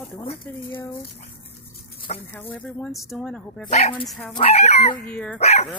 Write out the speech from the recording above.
Doing a video and how everyone's doing. I hope everyone's having a good new year.